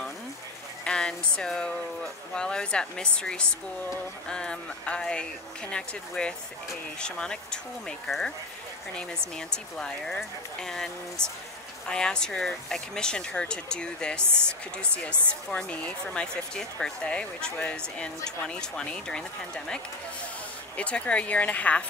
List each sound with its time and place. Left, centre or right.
0.8 s speech: centre
9.5 s speech: centre